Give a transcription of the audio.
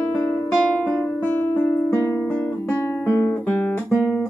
(no speech)